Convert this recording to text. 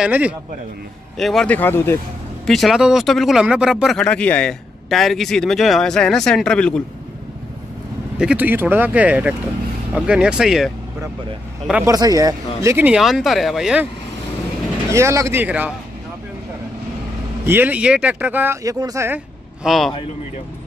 है ना जी, एक बार दिखा दूँ। देख पिछला तो दोस्तों बिल्कुल हमने बराबर खड़ा किया है टायर की सीध में, जो यहाँ ऐसा है ना सेंटर बिल्कुल। देखिए तो ये थोड़ा सा आगे है ट्रैक्टर, आगे नहीं सही है, बराबर है, बराबर सही है। हाँ। लेकिन यहाँ अंतर है भाई, है ये अलग दिख रहा। ये ट्रैक्टर का ये कौन सा है? हाँ। High low medium.